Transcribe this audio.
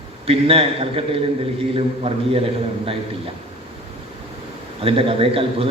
പിന്നെ കൽക്കട്ടയിലും ഡൽഹിയിലും വർഗീയ ലഹള ഉണ്ടായിട്ടില്ല. അതിന്റെ കഥയൊക്കെ അത്ഭുത.